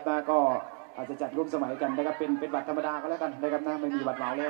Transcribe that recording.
นะก็อาจจะจัดร่วมสมัยกันนะครับเป็นบัตรธรรมดาก็แล้วกันนะครับนะไม่มีบัตรเหมาแล้ว